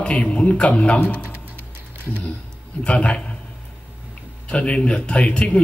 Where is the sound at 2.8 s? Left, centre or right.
Left.